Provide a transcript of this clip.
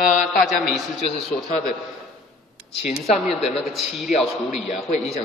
大家迷思就是说它的琴上面的那个漆料处理啊，会影响。